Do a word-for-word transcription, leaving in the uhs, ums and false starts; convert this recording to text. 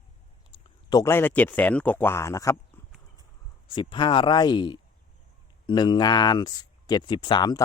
ตกไร่ละเจ็ดแสนกว่าๆนะครับ สิบห้า ไร่ หนึ่งงาน เจ็ดสิบสาม